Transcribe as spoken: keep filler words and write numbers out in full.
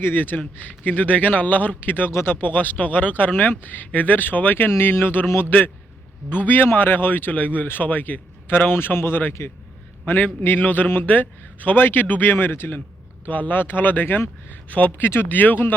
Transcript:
দিয়েছিলেন। কিন্তু দেখেন, আল্লাহর কৃতজ্ঞতা প্রকাশ না করার কারণে এদের সবাইকে নীল নদের মধ্যে ডুবিয়ে মারা হয়েছিল এগুলো সবাইকে, ফেরাউন সম্প্রদায়কে, মানে নীল নদের মধ্যে সবাইকে ডুবিয়ে মেরেছিলেন। তো আল্লাহ তাআলা দেখেন সব কিছু দিয়েও কিন্তু।